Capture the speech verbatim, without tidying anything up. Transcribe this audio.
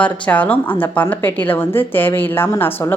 சம்பாரிச்சாலும் அந்த பணப்பெட்டியில் வந்து தேவையில்லாமல் நான் சொல்ல.